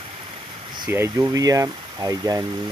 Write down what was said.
Si hay lluvia, ahí ya en